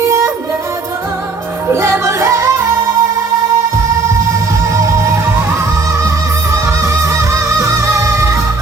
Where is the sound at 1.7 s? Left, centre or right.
Right.